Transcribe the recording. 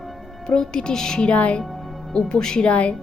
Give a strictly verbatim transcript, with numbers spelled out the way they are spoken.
প্রতিটি শিরায় উপশিরায়।